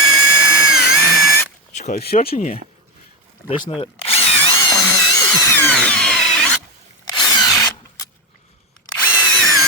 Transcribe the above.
Чекай, все чи ні? Десь на.